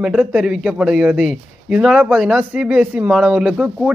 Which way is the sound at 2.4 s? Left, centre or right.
Right.